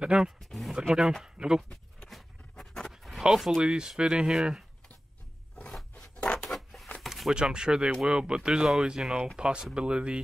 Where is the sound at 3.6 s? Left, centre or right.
Centre.